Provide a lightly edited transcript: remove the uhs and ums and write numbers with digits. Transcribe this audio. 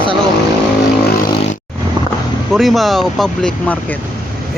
Sa loob. Currimao Public Market.